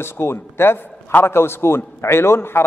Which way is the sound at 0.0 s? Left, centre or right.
Left.